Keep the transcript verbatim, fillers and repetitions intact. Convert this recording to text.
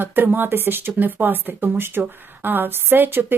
Триматися, щоб не впасти, тому що все, що ти